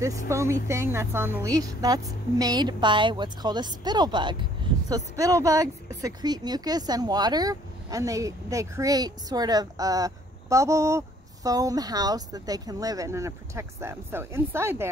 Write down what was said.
This foamy thing that's on the leaf, that's made by what's called a spittlebug. So spittlebugs secrete mucus and water, and they create sort of a bubble foam house that they can live in, and it protects them. So inside